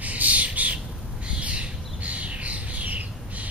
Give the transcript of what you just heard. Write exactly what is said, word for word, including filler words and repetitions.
(no speech)